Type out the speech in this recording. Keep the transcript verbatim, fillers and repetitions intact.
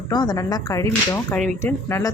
அதை நல்லா கழுவிட்டோம். கழுவிட்டு நல்லா.